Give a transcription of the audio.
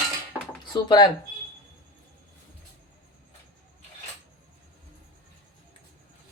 சூப்பராக இருக்குது.